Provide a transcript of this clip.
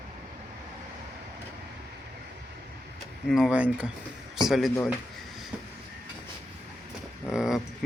Новенька в солідолі.